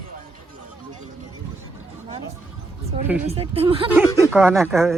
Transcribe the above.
કોને કહે?